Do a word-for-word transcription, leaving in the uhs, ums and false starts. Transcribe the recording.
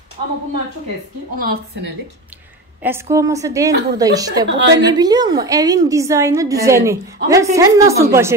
Ama bunlar çok eski. on altı senelik. Eski olması değil burada işte. Burada Aynen. ne biliyor musun? Evin dizaynı, düzeni. Evet. Ama Ve sen nasıl başa